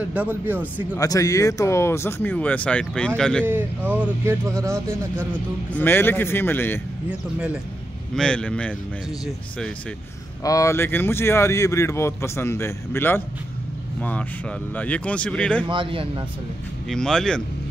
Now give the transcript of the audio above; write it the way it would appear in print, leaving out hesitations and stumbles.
Double भी और single. अच्छा, ये तो जख्मी हुआ है साइड पे इनका। और केट वगैरह आते हैं ना घर में तो उनके। मेल है कि फीमेल है ये? ये तो मेल है। मेल है, मेल मेल। जी जी, सही सही। लेकिन मुझे यार ये ब्रीड बहुत पसंद है बिलाल, माशाअल्लाह। ये कौन सी ब्रीड है? हिमालयन नस्ल है। हिमालयन।